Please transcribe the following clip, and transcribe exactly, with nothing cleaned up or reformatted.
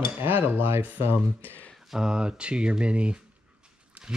Add a live thumb uh, to your Mini.